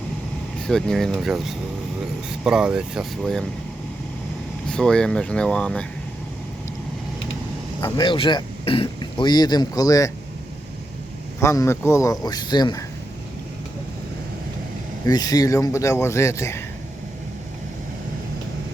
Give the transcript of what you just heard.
Сьогодні він вже справиться своїми жнивами. А ми вже поїдемо, коли пан Микола ось цим весіллям буде возити.